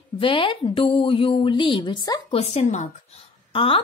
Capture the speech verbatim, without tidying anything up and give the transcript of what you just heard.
Where do you live? It's a question mark. आप।